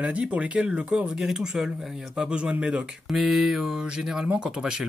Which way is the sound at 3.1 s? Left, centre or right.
Centre.